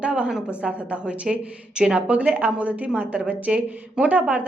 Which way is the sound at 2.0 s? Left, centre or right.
Right.